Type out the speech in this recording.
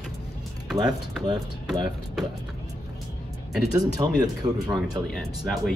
Left, left, left, left. And it doesn't tell me that the code was wrong until the end, so that way